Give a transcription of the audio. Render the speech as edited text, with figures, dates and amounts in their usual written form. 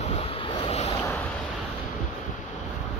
(no speech)